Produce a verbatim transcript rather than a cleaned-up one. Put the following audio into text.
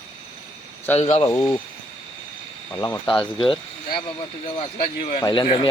चल जा भाऊ, मला मोठा अजगर. जा बाबा, तुझा वाचला जीवन. पहिल्यांदा मी.